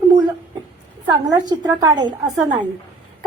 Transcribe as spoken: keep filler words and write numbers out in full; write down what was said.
मूल चांगलंच चित्र काढेल असं नाही.